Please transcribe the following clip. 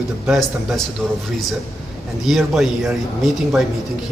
The best ambassador of Rize, and year by year, meeting by meeting, he